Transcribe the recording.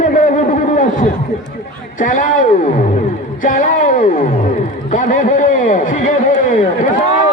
গুটি গুটি আসছে। চালাও চালাও, কাঁধে ধরে, শিখে ধরে।